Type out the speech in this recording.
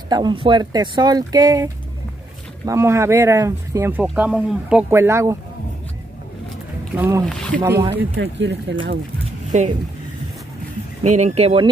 Está un fuerte sol que vamos a ver si enfocamos un poco el lago. Vamos a ver. Tranquilo este lago. Sí. Miren qué bonito.